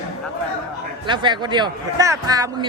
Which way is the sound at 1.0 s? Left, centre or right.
Centre.